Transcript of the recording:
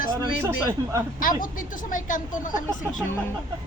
Parang sa MRT. Abot dito sa may kanto ng Amazing Show.